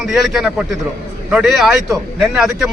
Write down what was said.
ಒಂದು ಹೇಳಿಕೆಯನ್ನ ಕೊಟ್ಟಿದ್ರು. ನೋಡಿ, ಆಯ್ತು, ನಿನ್ನೆ ಅದಕ್ಕೆ.